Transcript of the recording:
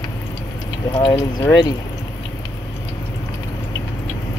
The oil is ready.